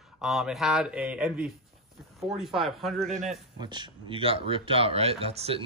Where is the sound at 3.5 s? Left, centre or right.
Centre.